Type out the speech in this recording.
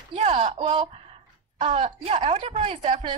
Yeah, well, yeah, algebra is definitely